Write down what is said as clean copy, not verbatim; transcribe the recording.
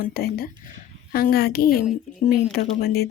ಅಂತ ಇದ್ದ. ಹಾಗಾಗಿ ಮೀನು ತಗೊಬಂದಿದ್ದು.